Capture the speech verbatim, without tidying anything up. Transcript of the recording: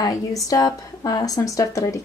I used up, uh, some stuff that I did.